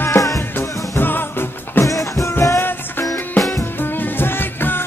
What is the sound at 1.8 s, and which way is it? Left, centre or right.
Music, left.